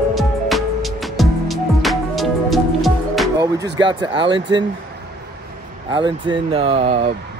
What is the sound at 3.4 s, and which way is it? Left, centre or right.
Speech, centre.